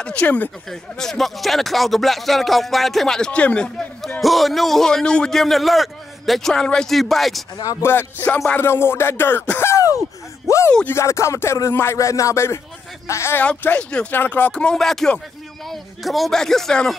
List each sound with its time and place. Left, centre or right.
0.0 s speech: centre
0.7 s a man's voice: centre
4.2 s a man's voice: centre
7.8 s a sound: left
10.9 s music: left
13.0 s speech: left
13.6 s speech: left
14.5 s speech: centre